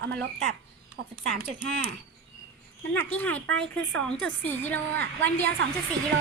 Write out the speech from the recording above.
เอามาลบกับ 63.5 น้ำหนักที่หายไปคือ 2.4 กิโลอะวันเดียว 2.4 กิโล